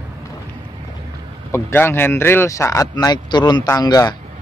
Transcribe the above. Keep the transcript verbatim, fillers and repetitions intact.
Pegang handrail saat naik turun tangga.